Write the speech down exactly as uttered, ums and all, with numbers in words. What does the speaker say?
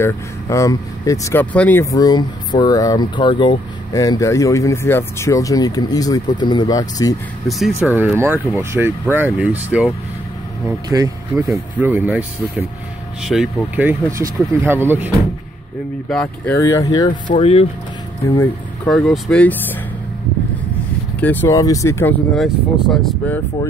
Um, it's got plenty of room for um, cargo, and uh, you know, even if you have children, you can easily put them in the back seat. The seats are in remarkable shape, brand new still. Okay, looking really nice looking shape. Okay, let's just quickly have a look in the back area here for you, in the cargo space. Okay, so obviously it comes with a nice full-size spare for